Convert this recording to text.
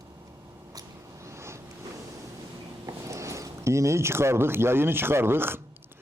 İğneyi çıkardık, yayını çıkardık.